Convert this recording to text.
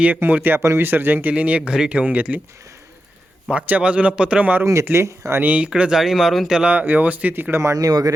एक मूर्ती आपण विसर्जन केली आणि एक घरी ठेवून घेतली. मागच्या बाजूला पत्र मारून घेतले आणि इकडं जाळी मारून त्याला व्यवस्थित इकडं मांडणी वगैरे.